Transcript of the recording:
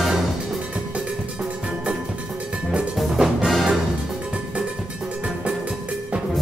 (no speech)